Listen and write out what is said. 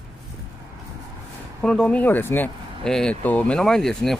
このドーミーインはですね、目の前にですね、